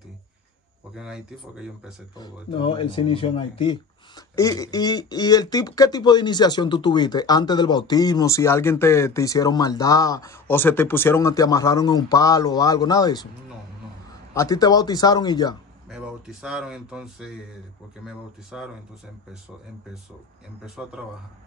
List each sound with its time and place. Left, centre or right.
0.9 s speech: centre
2.1 s speech: centre
14.3 s speech: centre
15.9 s speech: centre
20.6 s speech: centre